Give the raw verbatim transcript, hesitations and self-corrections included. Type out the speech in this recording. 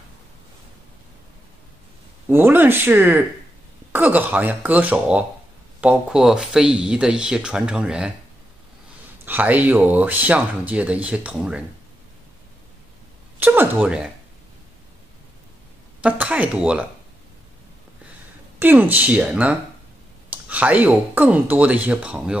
无论是各个行业，歌手，包括非遗的一些传承人，还有相声界的一些同仁，这么多人，那太多了，并且呢，还有更多的一些朋友。